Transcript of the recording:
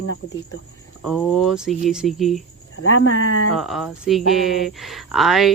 Ako dito. Oh, sige, sige. Salamat. Oo, sige. Ay.